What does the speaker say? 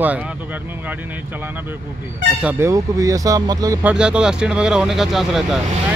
हाँ, तो गर्मी में गाड़ी नहीं चलाना बेवकूफ़ी है। अच्छा, बेवकूफ़ी ऐसा मतलब कि फट जाए तो एक्सीडेंट वगैरह होने का चांस रहता है।